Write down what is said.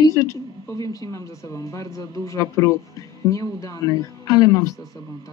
I rzeczy, powiem Ci, mam za sobą bardzo dużo prób nieudanych, ale mam za sobą.